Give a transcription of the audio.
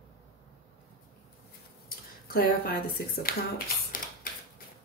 Clarify the Six of Cups.